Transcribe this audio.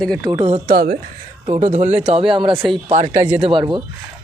থেকে টোটো ধরতে হবে, টোটো ধরলে তবে আমরা সেই পার্কটায় যেতে পারবো।